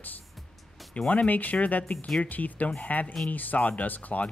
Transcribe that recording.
You want to make sure that the gear teeth don't have any sawdust clogged